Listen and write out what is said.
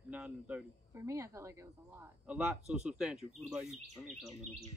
9 and 30. For me, I felt like it was a lot. A lot, so substantial. What about you? For me, it felt a little bit.